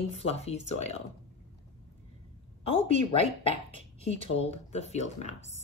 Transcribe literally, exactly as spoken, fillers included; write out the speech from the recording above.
Fluffy soil. I'll be right back, he told the field mouse.